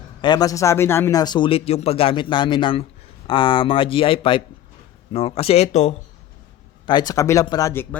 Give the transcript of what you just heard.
Kaya masasabi namin na sulit yung paggamit namin ng mga GI pipe, no? Kasi ito, kahit sa kabilang project,